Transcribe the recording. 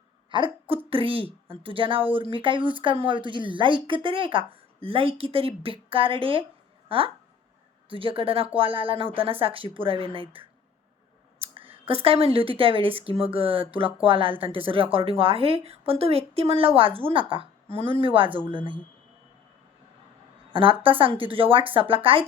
हाड कुत्री. आणि तुझ्या नावावर मी काय यूज कमवावे? तुझी लायकी तरी आहे का? लायकी तरी भिकारडे. हां, तुझ्याकडं ना कॉल आला नव्हता ना साक्षी पुरावे नाहीत. कसं काय म्हणली होती त्यावेळेस की मग तुला कॉल आला आणि त्याचं रेकॉर्डिंग आहे, पण तो व्यक्ती म्हणला वाजवू नका म्हणून मी वाजवलं नाही. आणि आत्ता सांगते तुझ्या व्हॉट्सअपला काय.